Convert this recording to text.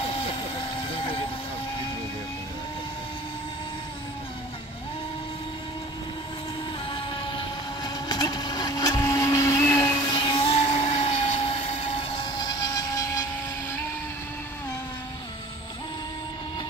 기름색에도 다 불이 들어오게.